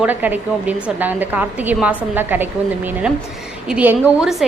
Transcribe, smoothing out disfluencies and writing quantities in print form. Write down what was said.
கிடைக்கும் அப்படின்னு சொன்னாங்க. இந்த கார்த்திகை மாதம்லாம் கிடைக்கும் இந்த மீன். இது எங்கள் ஊர்.